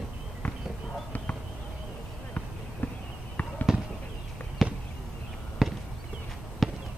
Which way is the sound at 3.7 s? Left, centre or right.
Centre.